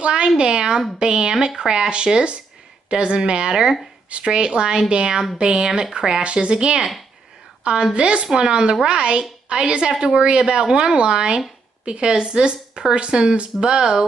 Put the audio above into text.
Line down, bam, it crashes. Doesn't matter. Straight line down, bam, it crashes again. On this one on the right, I just have to worry about one line because this person's bow